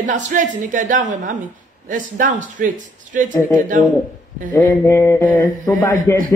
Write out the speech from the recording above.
Na straight ní kẹ́ dáhùn ẹ̀, màmí. Let's down straight, straight ní kẹ́ dáhùn. Tó bá jẹ́.